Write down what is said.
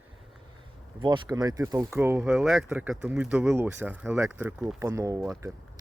Важко знайти толкового електрика, тому й довелося електрику опановувати.